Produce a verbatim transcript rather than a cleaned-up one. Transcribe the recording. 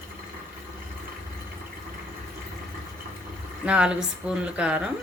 నాలుగు స్పూన్లు కారం.